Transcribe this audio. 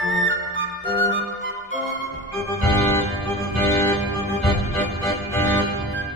(no speech)